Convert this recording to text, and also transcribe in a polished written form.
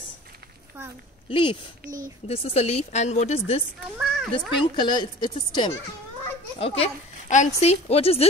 Leaf. Leaf. This is a leaf, and what is this? This pink color, it's a stem. Okay. And see, what is this?